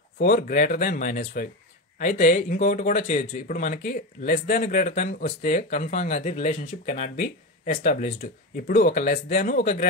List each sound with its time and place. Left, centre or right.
0.2 s speech: left